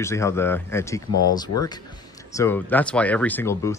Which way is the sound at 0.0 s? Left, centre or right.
Centre.